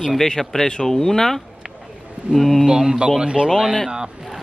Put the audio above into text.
Invece ha preso un bombolone.